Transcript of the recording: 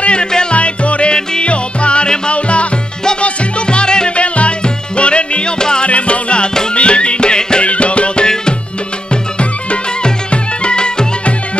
বেলায় করে নিও পারে মাওলা, ভব সিন্ধু পারের বেলায় করে নিও পারে মাওলা, তুমি বিনে এই জগতে।